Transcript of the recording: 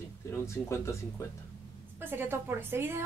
Tiene un 50-50. Pues sería todo por este video.